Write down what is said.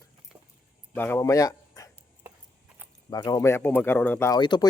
Baka mamaya po magkaroon ng tao. Ito po.